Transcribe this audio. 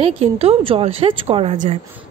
কিন্তু জলসেচ করা যায়।